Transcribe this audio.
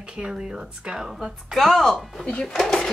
Kaylee, let's go. Let's go! Did you ask?